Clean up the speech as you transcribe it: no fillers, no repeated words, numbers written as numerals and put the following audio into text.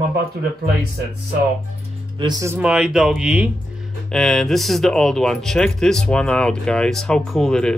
I'm about to replace it. So this is my Doogee, and this is the old one. Check this one out, guys, how cool it is.